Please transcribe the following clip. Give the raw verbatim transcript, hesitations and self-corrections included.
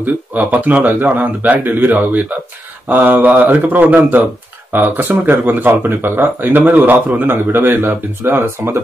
பத்து நாள் ஆகுது, ஆனா அந்த பேக் டெலிவரி ஆகவே இல்லை. அதுக்கப்புறம் வந்து அந்த கஸ்டமர் கேருக்கு வந்து கால் பண்ணி பாக்குறேன், இந்த மாதிரி ஒரு ஆஃபர் வந்து நாங்க விடவே இல்லை அப்படின்னு சொல்லி அதை சம்மந்த.